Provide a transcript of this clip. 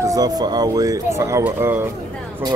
Up for her.